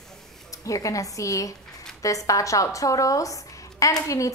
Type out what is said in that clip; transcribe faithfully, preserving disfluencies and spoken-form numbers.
You're gonna see this batch out totals, and if you need